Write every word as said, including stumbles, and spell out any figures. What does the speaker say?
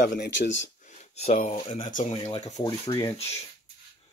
Inches. So, and that's only like a forty-three inch.